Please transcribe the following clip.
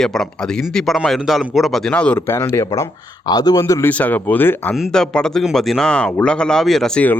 படம். அது ஹிந்தி படமாக இருந்தாலும் கூட பார்த்தீங்கன்னா அது ஒரு பேன் இண்டியா படம். அது வந்து ரிலீஸ் ஆக போகுது. அந்த படத்துக்கும் பார்த்தீங்கன்னா உலகளாவிய ரசிகர்கள்.